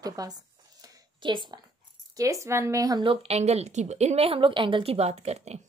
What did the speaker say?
के पास। Case one में हम लोग एंगल की, इनमें हम लोग एंगल की बात करते हैं।